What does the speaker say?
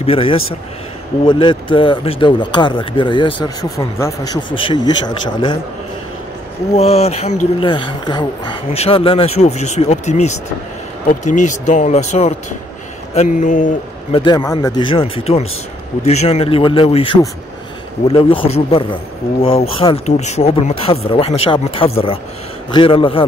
كبيرة ياسر، ولات مش دولة، قارة كبيرة ياسر. شوفوا النظافة، شوفوا الشيء يشعل شعلان، والحمد لله. وان شاء الله أنا أشوف je suis optimiste، optimiste dans la sorte انه مادام عندنا des jeunes في تونس و des jeunes اللي ولاو يشوفوا ولاو يخرجوا لبرا وخالطوا الشعوب المتحضره، وإحنا شعب متحضر غير الله غالب.